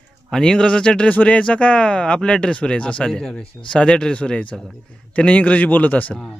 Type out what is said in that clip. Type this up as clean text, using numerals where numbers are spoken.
आणि इंग्रजाच्या ड्रेसवर यायचा का आपल्या ड्रेसवर यायचा? साध्या ड्रेसवर. साध्या ड्रेसवर यायचा का? त्याने इंग्रजी बोलत असेल. हां.